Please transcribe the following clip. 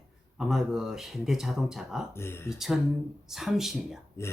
아마 그 현대자동차가 2030년.